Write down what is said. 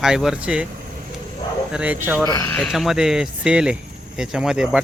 फायबरचे. तर याच्यामध्ये सेल आहे, त्याच्यामध्ये.